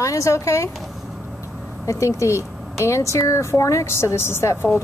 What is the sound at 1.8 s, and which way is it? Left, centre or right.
Speech, left.